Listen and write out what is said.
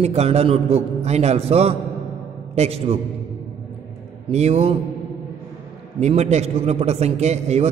Kannada notebook and also text book. ನೀವು ನಿಮ್ಮ text ಬುಕ್ನ ಪುಟ ಸಂಖ್ಯೆ.